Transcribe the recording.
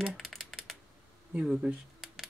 И выключить.